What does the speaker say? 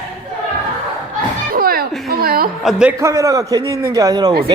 봐봐요, 봐봐요. 아, 내 카메라가 괜히 있는 게 아니라고.